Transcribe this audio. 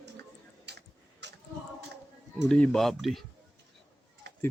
ওরে বাপরে।